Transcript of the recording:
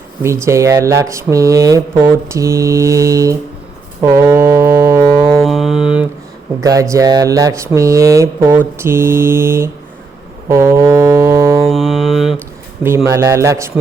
விஜயலக்ஷ்மியே போற்றி. ஓம் கஜலக்ஷ்மியே போற்றி. ஓம் விமலலக்ஷ்மி.